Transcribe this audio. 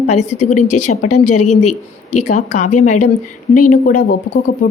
పరిస్థితి గురించి చెప్పడం జరిగింది. ఇక కావ్య మేడం నేను కూడా ఒప్పుకోకపోవడం.